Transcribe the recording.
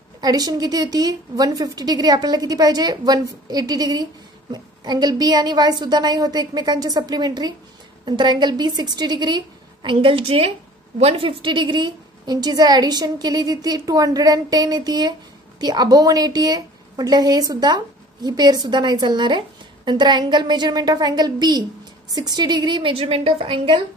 Addition किती होती? 150 degree. आपल्याला किती पाहिजे? 180 degree. Angle B आणि वाय सुद्धा नाही होते एकमेकांचे सप्लिमेंटरी. नंतर angle B 60 degree, angle J 150 degree, यांची जर ॲडिशन केली ती 210 येते, ती अबोव 180 आहे. म्हटलं हे सुद्धा, ही पेअर सुद्धा नाही चालणार आहे. नंतर angle measurement of angle B 60 degree, measurement of angle.